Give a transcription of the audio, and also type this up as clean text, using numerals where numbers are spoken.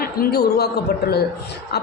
இங்கு உருவாக்கப்பட்டுள்ளது.